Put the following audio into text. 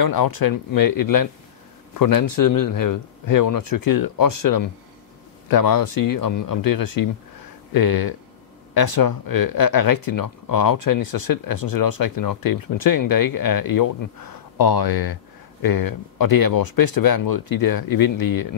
En aftale med et land på den anden side af Middelhavet, herunder Tyrkiet, også selvom der er meget at sige om det regime, er rigtigt nok, og aftalen i sig selv er sådan set også rigtig nok. Det er implementeringen, der ikke er i orden, og det er vores bedste værn mod de der evindelige.